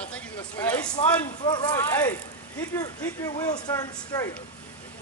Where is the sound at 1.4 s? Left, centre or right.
Centre.